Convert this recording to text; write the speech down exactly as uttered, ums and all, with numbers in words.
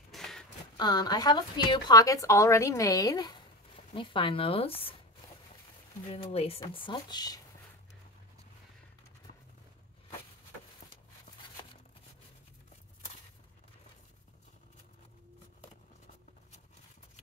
Um, I have a few pockets already made. Let me find those under the lace and such.